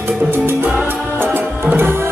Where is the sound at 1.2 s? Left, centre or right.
Right.